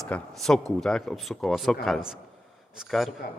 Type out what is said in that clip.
Sokół, tak? Od Sokoła, Sokalsk. Skar.